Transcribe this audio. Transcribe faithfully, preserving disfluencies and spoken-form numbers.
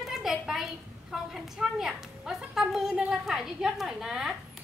ก็เด็ดใบทองพันช่างเนี่ยมาสักกำมือนึงละค่ะเยอะๆหน่อยนะ